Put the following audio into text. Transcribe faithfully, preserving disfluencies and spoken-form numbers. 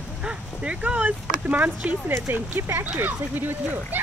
There it goes. Look, the mom's chasing it, saying, get back here, just like we do with you.